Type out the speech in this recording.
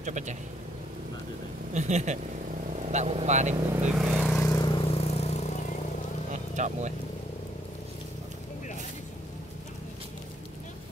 ចុះបច្ចេកដាក់មុខក្បាលនេះគឺចប់មួយ។